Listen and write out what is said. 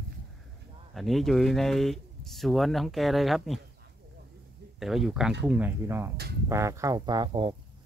อันนี้อยู่ในสวนของแกเลยครับนี่ แต่ว่าอยู่กลางทุ่งไงพี่น้องปลาเข้าปลาออก